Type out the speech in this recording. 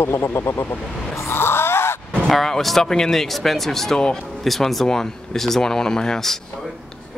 All right, we're stopping in the expensive store. This one's the one. This is the one I want at my house.